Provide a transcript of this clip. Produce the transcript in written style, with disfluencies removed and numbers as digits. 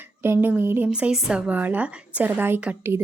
2 medium size സവാള ചെറുതായി cut ചെയ്ത്.